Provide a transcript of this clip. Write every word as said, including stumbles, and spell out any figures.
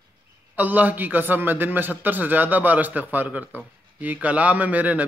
अल्लाह की कसम, मैं दिन में सत्तर से ज़्यादा बार इस्तिग़फ़ार करता हूँ। ये कलाम है मेरे नबी।